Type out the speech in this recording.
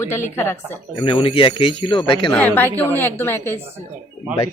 ওইটা লেখা রাখছে। এমনি উনি কি একই ছিল বাইকে না? হ্যাঁ, বাইকে উনি একদম একাই ছিল। বাইক।